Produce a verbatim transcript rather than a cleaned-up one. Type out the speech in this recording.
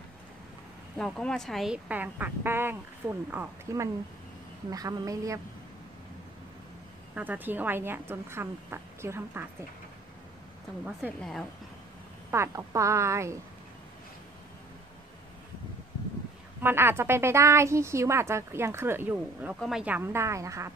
เราก็มาใช้แปรงปัดแป้งฝุ่นออกที่มันเห็นไหมคะมันไม่เรียบ เราจะทิ้งเอาไว้เนี้ยจนทำคิ้วทำตาเสร็จ สมมติว่าเสร็จแล้ว ปัดออกไป มันอาจจะเป็นไปได้ที่คิ้วมันอาจจะยังเคลอะอยู่เราก็มาย้ำได้นะคะ